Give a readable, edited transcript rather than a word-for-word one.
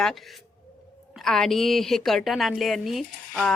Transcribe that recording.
आणि हे कर्टन आणले यांनी.